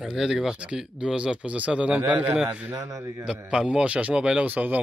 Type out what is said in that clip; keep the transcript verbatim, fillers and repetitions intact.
آره دیگه، وقتی که دو هزار پانزده صد آدم بند کنه، هزینه نه دیگه. در پنج ماه شش ماه بیله و سودا.